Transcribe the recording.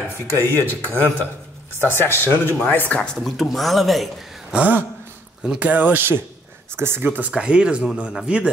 Fica aí, de canta. Você tá se achando demais, cara. Você tá muito mala, velho. Hã? Eu não quero, oxe. Você quer seguir outras carreiras na vida?